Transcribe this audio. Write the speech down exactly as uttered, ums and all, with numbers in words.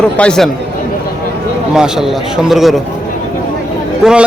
পাইছেন? মাশাল্লাহ, সুন্দর গরু। কোন।